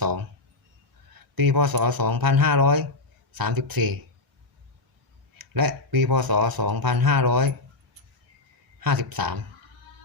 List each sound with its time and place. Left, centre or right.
0.0 s a sound: right
1.4 s speech: right
5.4 s speech: right
8.8 s speech: right